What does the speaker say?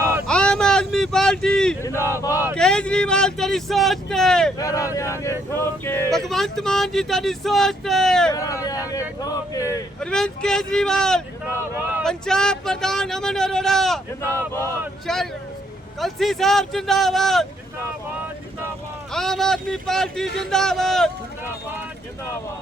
आम आदमी पार्टी जिंदाबाद। केजरीवाल तेरी सोच ते, ਪਹਿਰਾ ਦਿਆਂਗੇ ਠੋਕ ਕੇ। ਭਗਵੰਤ ਮਾਨ ਜੀ ਤੇਰੀ ਸੋਚ ਤੇ, ਪਹਿਰਾ ਦਿਆਂਗੇ ਠੋਕ ਕੇ। ਅਰਵਿੰਦ ਕੇਜਰੀਵਾਲ ਜਿੰਦਾਬਾਦ। ਪੰਜਾਬ ਪ੍ਰਧਾਨ ਅਮਨ ਅਰੋੜਾ ਜਿੰਦਾਬਾਦ। ਕਲਸੀ ਸਾਹਿਬ ਜਿੰਦਾਬਾਦ। ਜਿੰਦਾਬਾਦ, ਜਿੰਦਾਬਾਦ। ਆਮ ਆਦਮੀ ਪਾਰਟੀ ਜਿੰਦਾਬਾਦ। ਜਿੰਦਾਬਾਦ, ਜਿੰਦਾਬਾਦ।